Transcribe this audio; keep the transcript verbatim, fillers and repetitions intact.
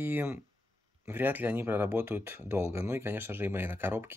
И вряд ли они проработают долго. Ну и, конечно же, и мои на коробке.